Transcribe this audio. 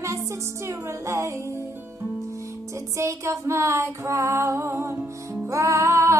Message to relay, to take off my crown, crown.